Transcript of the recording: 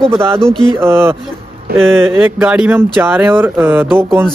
आपको बता दूं कि एक गाड़ी में हम चार हैं और दो कौन।